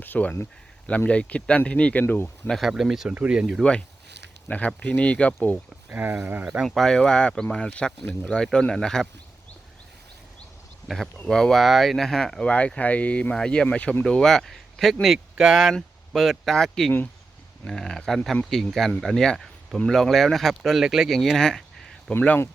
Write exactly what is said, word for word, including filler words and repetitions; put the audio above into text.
สวนลำไยคิดตันที่นี่กันดูนะครับ และมีสวนทุเรียนอยู่ด้วย นะครับ ที่นี่ก็ปลูก ตั้งไปว่าประมาณสัก หนึ่งร้อย ต้นนะครับ นะครับว่าไว้นะฮะไว้ใครมาเยี่ยมมาชมดูว่าเทคนิคการเปิดตากิ่ง การทำกิ่งกันตอนนี้ผมลองแล้วนะครับ ต้นเล็ก ๆ อย่างนี้นะฮะผมลอง